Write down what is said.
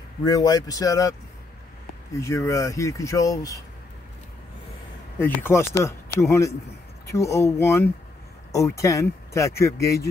Rear wiper setup. Here's your heater controls. Here's your cluster, 200, 201, 010, tach trip gauges.